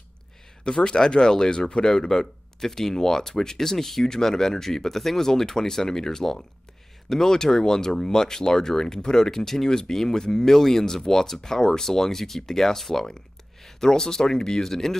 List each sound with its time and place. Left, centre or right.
0.7 s speech: left; by 15.0 s centre